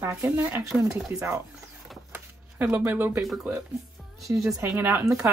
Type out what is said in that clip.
Back in there. Actually, let me take these out. I love my little paper clip. She's just hanging out in the cup.